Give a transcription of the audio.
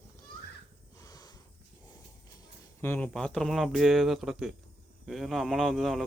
பாத்திரமெல்லாம் அப்படியே தான் கிடக்கு. இதெல்லாம் அம்மாலாம் வந்து தான்.